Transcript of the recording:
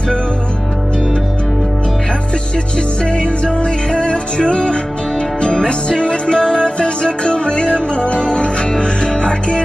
Through. Half the shit you're saying's only half true. You're messing with my life as a career move. I can't.